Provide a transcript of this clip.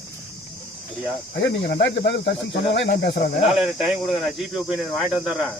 சரியா? ஐயா, நீங்க 2015 தரிசனம் சொன்னவங்களே நான் பேசுறாங்க. நாளை எனக்கு டைம் கொடுங்க, நான் ஜிபி ஒப்பீனியன் வாங்கிட்டு வந்துடுறேன்.